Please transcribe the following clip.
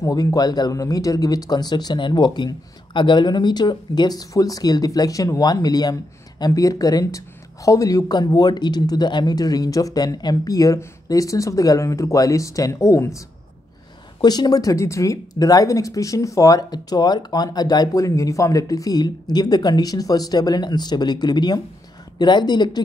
Moving coil galvanometer, give its construction and working. A galvanometer gives full scale deflection 1 milliampere current. How will you convert it into the ammeter range of 10 ampere? Resistance of the galvanometer coil is 10 ohms. Question number 33. Derive an expression for a torque on a dipole in uniform electric field. Give the conditions for stable and unstable equilibrium. Derive the electric